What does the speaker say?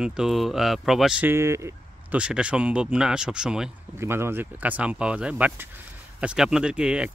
তো প্রবাসে তো সেটা সম্ভব না সব সময়, মাঝে মাঝে কাঁচা আম পাওয়া যায়। বাট আজকে আপনাদেরকে।